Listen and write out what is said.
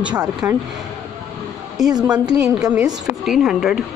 Jharkhand. His monthly income is 1500.